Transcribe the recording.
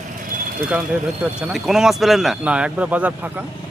ওই কারণ থেকে ধরতে পারছে না। কোনো মাছ পেলেন না? না, একবার বাজার ফাঁকা।